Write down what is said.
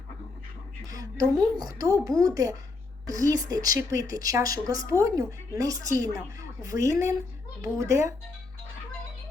Тому, хто буде їсти чи пити чашу Господню нестійно, винен буде.